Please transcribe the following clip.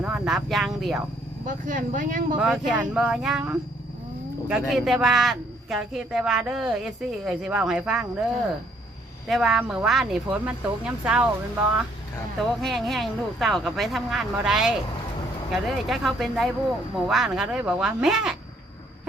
นอนหลับอย่างเดียว บ่เคลื่อนบ่ยังบ่ บ่เขียนบ่ยัง ก็คิดแต่ว่าเด้อ FC เอ้ยสิเว้าให้ฟังเด้อ แต่ว่าเมื่อวานนี่ฝนมันตกยามเช้าแม่นบ่ ครับ ตกแห้งๆ ลูกเต้าก็ไปทำงานบ่ได้ ก็เลยจักเขาเป็นไดบุ เมื่อวานก็เลยบอกว่า แม่ ใ